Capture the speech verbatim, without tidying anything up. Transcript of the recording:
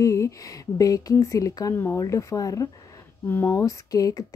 Baking silicone mould for mousse cake.